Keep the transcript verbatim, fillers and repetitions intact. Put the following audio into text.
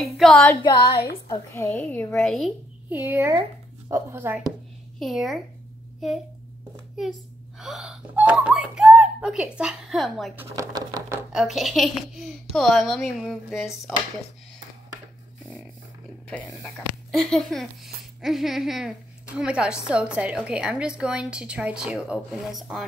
God, guys. Okay, you ready? Here. Oh, sorry. Here it is. Oh my god. Okay, so I'm like, okay. Hold on, let me move this. I'll just put it in the background. Oh my gosh, so excited. Okay, I'm just going to try to open this on.